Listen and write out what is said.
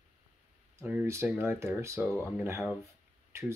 I'm going to be staying the night there, so I'm going to have Tuesday.